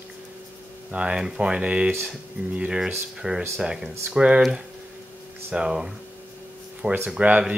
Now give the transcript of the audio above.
9.8 meters per second squared. So force of gravity.